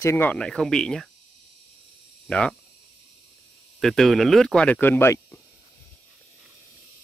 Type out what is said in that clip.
Trên ngọn lại không bị nhá. Đó. Từ từ nó lướt qua được cơn bệnh.